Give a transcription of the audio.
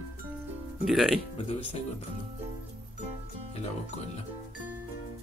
Direi. Ma dove stai guardando? È la quella.